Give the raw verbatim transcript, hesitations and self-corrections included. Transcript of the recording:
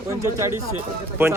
पंचेचाळीसशे. पंच.